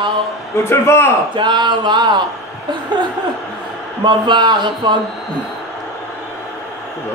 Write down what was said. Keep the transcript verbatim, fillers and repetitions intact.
Non c'è il V A R! Ciao, va! Ma va, fan...